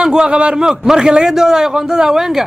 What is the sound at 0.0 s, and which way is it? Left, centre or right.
A man's voice, centre.